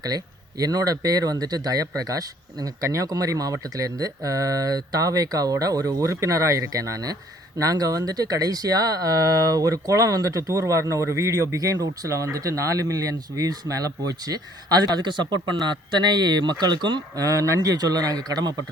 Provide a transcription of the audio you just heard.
மக்களே, என்னோட பேர் வந்துட்டு தயப்பிரகாஷ். நாங்கள் கன்னியாகுமரி மாவட்டத்திலேருந்து தவெகவோட ஒரு உறுப்பினராக இருக்கேன். நாங்கள் வந்துட்டு கடைசியாக ஒரு குளம் வந்துட்டு தூர்வாரின ஒரு வீடியோ பிஹைண்ட் ரூட்ஸில் வந்துட்டு 4 மில்லியன்ஸ் வியூஸ் மேலே போச்சு. அதுக்கு சப்போர்ட் பண்ண அத்தனை மக்களுக்கும் நன்றியை சொல்ல நாங்கள் கடமைப்பட்டு.